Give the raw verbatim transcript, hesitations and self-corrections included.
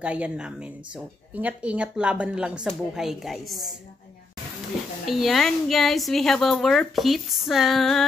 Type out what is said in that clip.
Gaya namin. So, ingat-ingat, laban lang sa buhay, guys. Ayan, guys, we have our pizza.